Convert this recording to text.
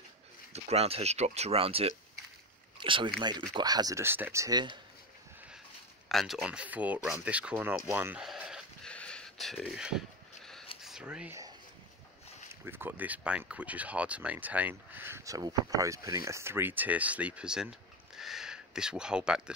The ground has dropped around it, so we've made it. We've got hazardous steps here, and on four round this corner, 1, 2, 3. We've got this bank which is hard to maintain, so we'll propose putting a 3-tier sleepers in. This will hold back the